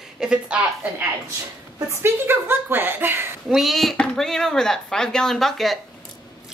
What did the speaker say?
if it's at an edge. But speaking of liquid, I'm bringing over that 5-gallon bucket.